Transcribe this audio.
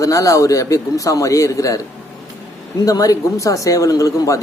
அதனால அவர் அப்படியே கும்சா மாதிரியே இருக்கிறாரு. இந்த மாதிரி கும்சா சேவலுங்களுக்கும்.